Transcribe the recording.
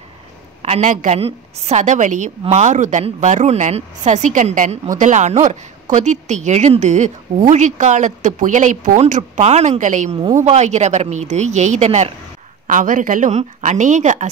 அனகன், சதவழி, மாருதன், வருணன், சசிகண்டன் முதலானோர் கொதித்து எழுந்து ஊழிக்காலத்து புயலைப் போன்று பாணங்களை மூவாயிரவர் மீது எய்தனர். அவர்களும் அநேக.